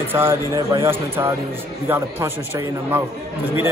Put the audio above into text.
Mentality and everybody else's mentality was we got to punch them straight in the mouth because we didn't.